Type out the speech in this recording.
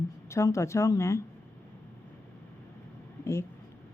ช่องต่อช่องนะ x.